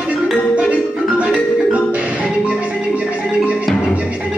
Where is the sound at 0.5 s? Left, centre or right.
Right.